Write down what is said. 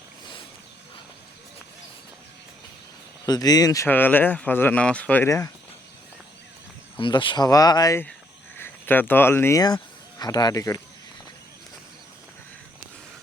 প্রতিদিন সকালে ফজর নামাজ পড়ে আমরা সবাই একটা দল নিয়ে হাঁটাহাঁটি করি।